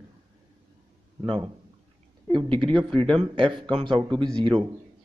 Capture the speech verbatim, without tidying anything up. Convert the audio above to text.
Now if degree of freedom F comes out to be zero,